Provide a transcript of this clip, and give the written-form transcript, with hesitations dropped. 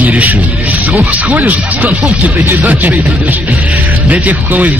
Не решил. Сходишь с остановки-то или дальше едешь? Для тех, у кого есть